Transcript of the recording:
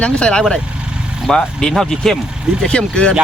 ยังใส่หลายบ่ได้ บ่ดินเฮาสิเข้ม ดินจะเข้มเกิน